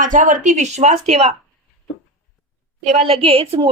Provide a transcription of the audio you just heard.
माझ्यावरती विश्वास ठेवा. तेव्हा लगेच.